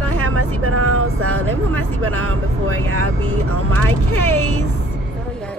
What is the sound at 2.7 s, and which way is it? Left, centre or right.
Speech, right.